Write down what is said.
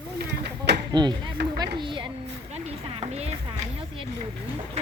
ย่างก็บ่ได้ และมื้อวันที่ 3 เมษานี่เฮาสิเฮ็ดบุญ